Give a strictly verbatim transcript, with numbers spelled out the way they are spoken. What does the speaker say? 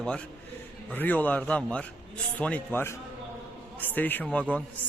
Var. Rio'lardan var. Stonic var. Station Wagon.